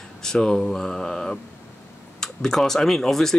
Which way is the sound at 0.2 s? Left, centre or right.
Centre.